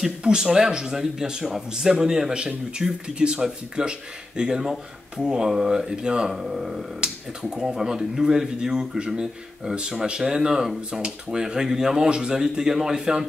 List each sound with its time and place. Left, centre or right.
0.0 s speech: centre